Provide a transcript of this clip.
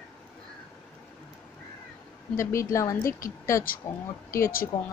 இந்த பீட்லாம் வந்து கிட்ட வச்சுக்கோங்க, ஒட்டி வச்சுக்கோங்க.